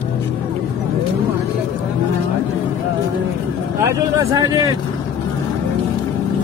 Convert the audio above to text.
Acul mesajit.